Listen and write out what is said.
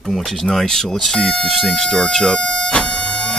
Which is nice. So let's see if this thing starts up.